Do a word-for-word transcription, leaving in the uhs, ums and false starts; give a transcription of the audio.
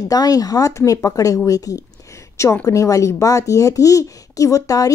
दाएं हाथ में पकड़े हुए थी। चौंकने वाली बात यह थी कि वो तारीख।